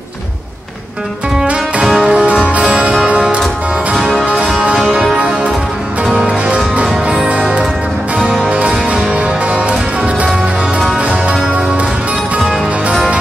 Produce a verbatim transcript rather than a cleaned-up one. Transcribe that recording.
(no speech)